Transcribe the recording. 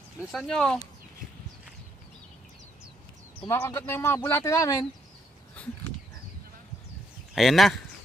Bilisan nyo. Kumakagat na yung mga bulate namin. Ayan na.